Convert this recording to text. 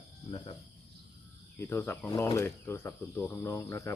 นะครับ มีโทรศัพท์ของน้องเลยโทรศัพท์ส่วนตัวของน้องนะครับ